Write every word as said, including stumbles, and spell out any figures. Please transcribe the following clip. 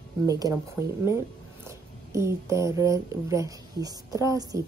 Make an appointment y te re- registras y.